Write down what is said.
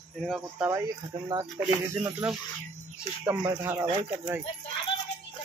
इनका कुत्ता भाई ये खतरनाक तरीके से मतलब सिस्टम बैठा रहा भाई, कर रहा है।